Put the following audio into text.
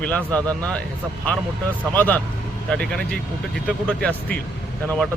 विलासदादांना ह्याचा फार मोठं समाधान त्या ठिकाणी जी कुठं जिथं कुठं ते असतील त्यांना वाटत.